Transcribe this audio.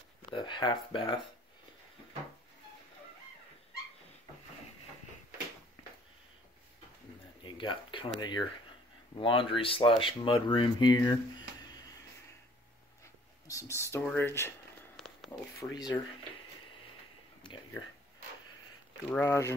The half bath. And then you got kind of your laundry slash mudroom here. Some storage, a little freezer. You got your garage.